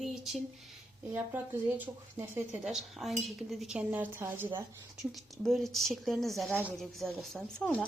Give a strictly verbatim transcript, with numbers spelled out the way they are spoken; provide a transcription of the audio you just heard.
için yaprak güzeli çok nefret eder. Aynı şekilde dikenler tacı da. Çünkü böyle çiçeklerine zarar veriyor güzel dostlarım. Sonra.